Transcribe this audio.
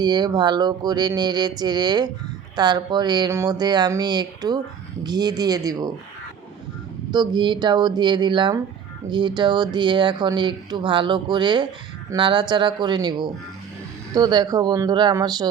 দিয়ে ভালো করে নেড়ে চেড়ে তারপর এর মধ্যে আমি একটু ঘি দিয়ে দিব। তো ঘিটাও দিয়ে দিলাম। ঘিটাও দিয়ে এখন একটু ভালো করে নাড়াচাড়া করে নিব। তো দেখো বন্ধুরা, আমার।